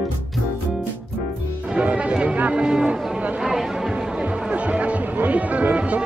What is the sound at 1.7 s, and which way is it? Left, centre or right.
Music, right.